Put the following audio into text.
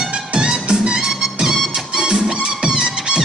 (no speech)